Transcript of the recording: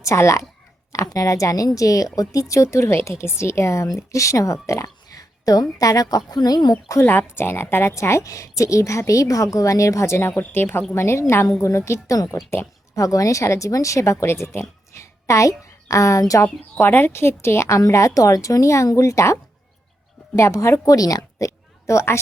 চালাক। আপনারা জানেন যে অতি চতুর হয়ে থাকে শ্রী কৃষ্ণ ভক্তরা। তো তারা কখনোই মোক্ষ লাভ চায় না, তারা চায় যে এভাবেই ভগবানের ভজনা করতে, ভগবানের নামগুণ কীর্তন করতে, ভগবানের সারা জীবন সেবা করে যেতে। তাই জপ করার ক্ষেত্রে আমরা তর্জনী আঙ্গুলটা ব্যবহার করি না। তো।